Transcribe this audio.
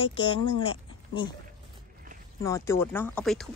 ได้แกงหนึ่งแหละ นี่ หน่อโจดเนาะ เอาไปทุบ